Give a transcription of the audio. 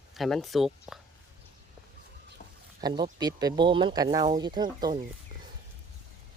ให้มันสุก คันบ่ปิดไปบ่มมันก็เน่าอยู่เทิงต้น